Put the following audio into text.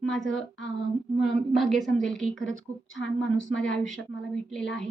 माझं भाग्य समजेल की खरंच खूप छान माणूस माझ्या आयुष्यात मला भेटलेला आहे.